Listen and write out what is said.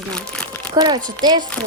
Коротше, теж.